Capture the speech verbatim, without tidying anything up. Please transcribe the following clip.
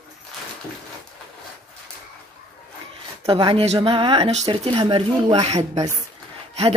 طبعا يا جماعة أنا اشتريت لها مريول واحد بس. هذا.